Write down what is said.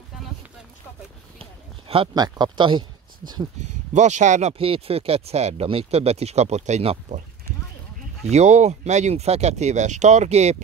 Utána azt mondta, hogy most kap egy kis pihenést. Hát megkapta. Vasárnap, hétfő, kedd, szerda. Még többet is kapott egy nappal. Jó, megyünk feketével stargép.